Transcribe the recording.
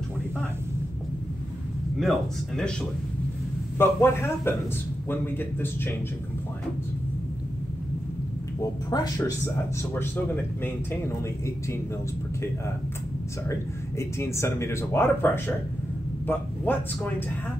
25 mils initially. But what happens when we get this change in compliance? Well, pressure set, so we're still going to maintain only 18 mils per 18 centimeters of water pressure. But what's going to happen?